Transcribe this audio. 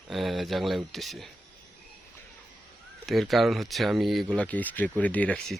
জাংলায় উঠতেছে। তো এর কারণ হচ্ছে আমি এগুলাকে স্প্রে করে দিয়ে রাখছি।